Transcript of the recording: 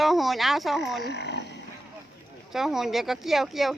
โซ่หุ่น เอาโซ่หุ่น โซ่หุ่น เดี๋ยวก็เกี่ยว เกี่ยว